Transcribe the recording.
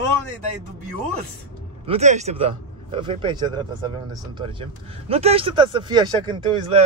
Doamne, dar e dubios! Nu te-ai aștepta. Fă pe aici dreapta să avem unde să întoarcem. Nu te-ai aștepta să fie așa când te uiți la ea.